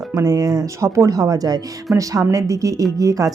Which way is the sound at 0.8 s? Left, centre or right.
Right.